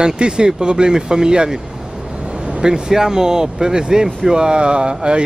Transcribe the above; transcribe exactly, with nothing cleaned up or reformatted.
Tantissimi problemi familiari. Pensiamo per esempio a, ai